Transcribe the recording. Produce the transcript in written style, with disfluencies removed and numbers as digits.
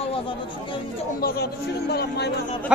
Bozorda tushirganingizcha un bozorda tushiring, bolam, may bozorda.